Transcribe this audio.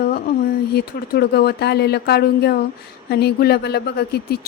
हे थोडं थोडं गवत आलेलं काढून घ्यावं. आणि गुलाबाला बघा किती.